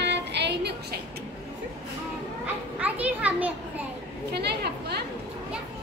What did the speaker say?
Have a milkshake. I do have milkshake. Can I have one? Yeah.